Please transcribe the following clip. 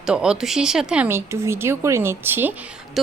তো অতসীর সাথে আমি একটু ভিডিও করে নিচ্ছি। তো।